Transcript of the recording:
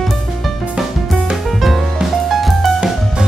(no speech)